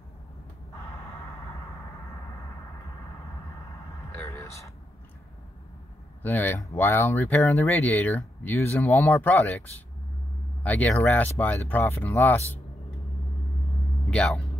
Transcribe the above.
There it is. So anyway, while I'm repairing the radiator using Walmart products, I get harassed by the profit and loss gal.